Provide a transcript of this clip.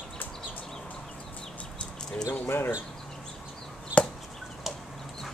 And it don't matter.